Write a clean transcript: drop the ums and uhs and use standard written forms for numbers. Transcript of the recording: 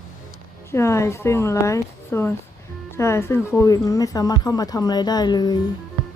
ใช่ ซึ่งไลฟ์โซนใช่ ซึ่งโควิดมันไม่สามารถเข้ามาทำอะไรได้เลย